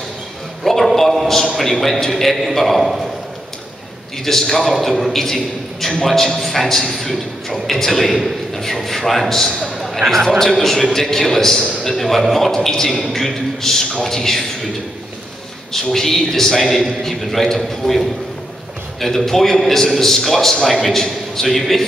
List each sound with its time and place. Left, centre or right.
0.7 s a sound: centre
1.6 s a man's voice: centre
4.2 s a man's voice: centre
9.6 s a sound: centre
10.6 s a man's voice: centre
15.7 s a man's voice: centre